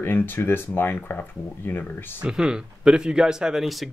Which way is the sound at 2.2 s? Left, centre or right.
Centre.